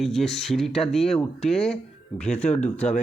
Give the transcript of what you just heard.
এই যে সিঁড়িটা দিয়ে উঠে ভেতরে ঢুকতে হবে।